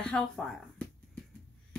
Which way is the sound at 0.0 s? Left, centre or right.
Centre.